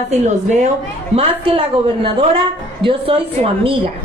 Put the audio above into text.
Así los veo, más que la gobernadora, yo soy su amiga.